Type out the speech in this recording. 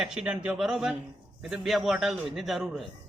Accident થયો, બરોબર? કીધું બે બોટલ લોહીની જરૂર હે.